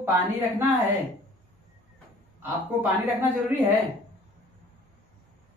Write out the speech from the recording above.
पानी रखना है? आपको पानी रखना जरूरी है?